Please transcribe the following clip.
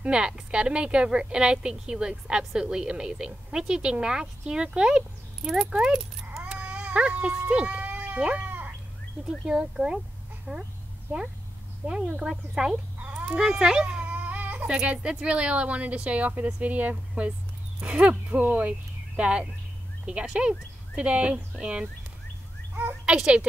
Max got a makeover, and I think he looks absolutely amazing. What do you think, Max? Do you look good? You look good? Huh? What do you think? Yeah? You think you look good? Huh? Yeah? Yeah, you want to go back inside? You go inside? So guys, that's really all I wanted to show y'all for this video was, good boy, that he got shaved today, and I shaved him.